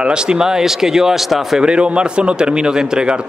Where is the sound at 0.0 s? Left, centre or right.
Centre.